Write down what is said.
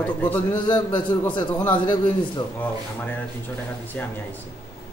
গতদিনে যে চুরি করছে তখন হাজিরা করে নিছিল? ও, আমার 300 টাকা দিছে, আমি আইছি।